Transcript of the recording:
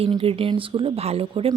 ইনগ্রিডিয়েন্টসগুলো ভালো করে।